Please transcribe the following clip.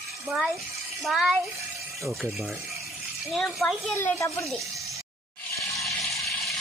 Bye bye. Okay, bye. నేను పైకి వెళ్ళేటప్పుడు.